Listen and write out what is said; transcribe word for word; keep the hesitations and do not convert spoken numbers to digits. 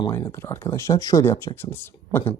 Aynıdır arkadaşlar. Şöyle yapacaksınız. Bakın.